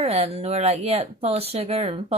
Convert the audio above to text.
And we're like, yeah, full of sugar and full